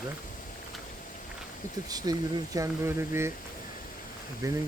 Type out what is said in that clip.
Bir tık işte yürürken böyle bir benim.